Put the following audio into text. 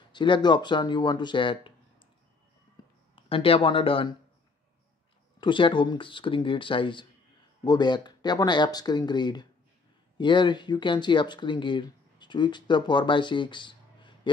Select the option you want to set and tap on a done to set home screen grid size. Go back, tap on a app screen grid. Here you can see app screen grid. Switch the 4x6.